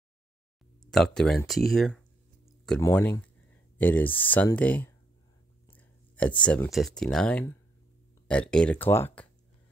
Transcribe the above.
Dr. NT here. Good morning. It is Sunday at 7:59 at 8 o'clock.